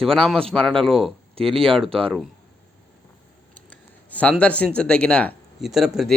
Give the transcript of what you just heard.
శివనామ స్మరణలో తేలియాడుతారు. సందర్శించదగిన ఇతర ప్రదేశాలు.